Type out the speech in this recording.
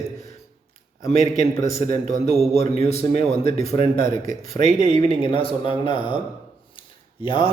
American president வந்து ஒவ்வொரு நியூஸுமே வந்து டிஃப்ரெண்ட்டாக இருக்குது. ஃப்ரைடே ஈவினிங் என்ன சொன்னாங்கன்னா, யார்